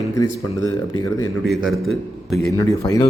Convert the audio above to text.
Increase பண்ணுது அப்படிங்கிறது என்னுடைய கருத்து. என்னுடைய ஃபைனல்.